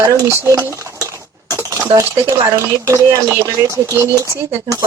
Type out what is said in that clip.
আবারও মিশিয়ে নিই। 10 থেকে 12 মিনিট ধরে আমি এভাবে ফেটিয়ে নিয়েছি। দেখেন।